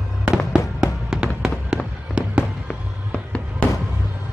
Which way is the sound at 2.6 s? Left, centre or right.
Centre.